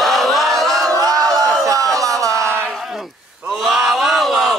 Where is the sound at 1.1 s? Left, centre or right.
Right.